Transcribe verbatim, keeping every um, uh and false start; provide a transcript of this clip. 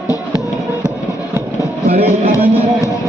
Parade.